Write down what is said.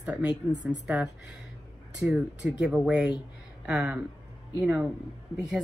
Start making some stuff to give away, you know, because